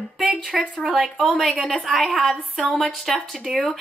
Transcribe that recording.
Big trips were like, oh my goodness, I have so much stuff to do.